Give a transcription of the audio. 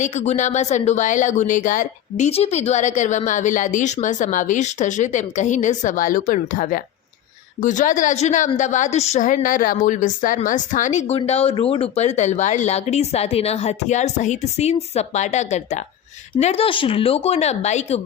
અનેક ગુનામાં સંડોવાયેલા ગુનેગાર ડીજીપી દ્વારા કરવામાં આવેલા આદેશમાં સમાવેશ થશે તેમ કહીને સવાલો પણ ઉઠાવ્યા. ગુજરાત રાજ્યના અમદાવાદ શહેરના રામોલ વિસ્તારમાં સ્થાનિક ગુંડાઓ રોડ ઉપર તલવાર, લાકડી સાથેના હથિયાર સહિત સીન સપાટા કરતા નિર્દોષ લોકોના બાઇક.